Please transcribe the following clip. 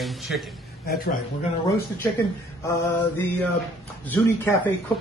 Chicken. That's right. We're going to roast the chicken. The Zuni Cafe